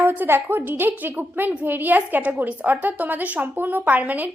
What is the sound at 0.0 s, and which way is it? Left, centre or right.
A woman's voice, right.